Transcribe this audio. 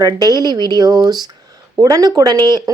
Daily videos உடனுக்குடனே.